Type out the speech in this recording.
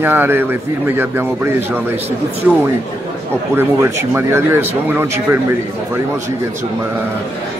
Le firme che abbiamo preso alle istituzioni oppure muoverci in maniera diversa, comunque non ci fermeremo, faremo sì che insomma